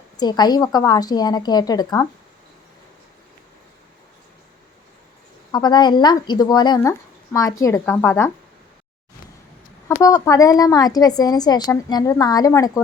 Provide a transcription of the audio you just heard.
കൈയൊക്കെ വാഷ് ചെയ്യാനൊക്കെ ആയിട്ട് എടുക്കാം. അപ്പോൾ അതെല്ലാം ഇതുപോലെ ഒന്ന് മാറ്റിയെടുക്കാം പത. അപ്പോൾ പതയെല്ലാം മാറ്റി വെച്ചതിന് ശേഷം ഞാനൊരു 4 മണിക്കൂർ.